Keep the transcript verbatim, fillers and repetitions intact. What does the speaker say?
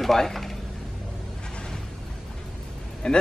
Bike. And this